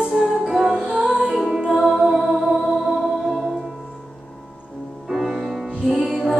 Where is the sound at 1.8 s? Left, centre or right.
Centre.